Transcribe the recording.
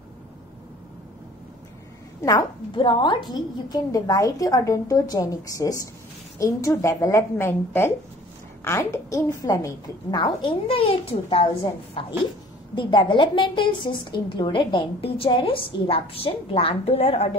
Now, broadly, you can divide the odontogenic cyst into developmental and inflammatory. Now, in the year 2005, the developmental cyst included dentigerous, eruption, glandular